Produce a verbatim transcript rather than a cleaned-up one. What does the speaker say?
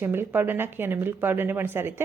Milk powder નાખી અને milk પાવડરને પણ સારી રીતે.